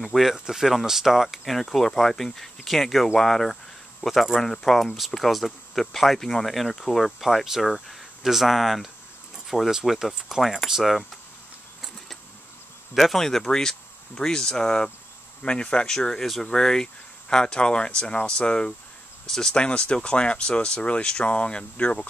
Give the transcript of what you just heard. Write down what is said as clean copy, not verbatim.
Width to fit on the stock intercooler piping. You can't go wider without running into problems because the piping on the intercooler pipes are designed for this width of clamp. So definitely the Breeze manufacturer is a very high tolerance, and also it's a stainless steel clamp, so it's a really strong and durable.